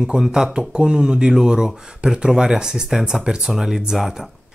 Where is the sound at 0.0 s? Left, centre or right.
Centre.